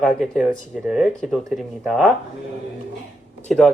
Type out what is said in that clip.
되어지기를 기도드립니다. 기도하겠습니다.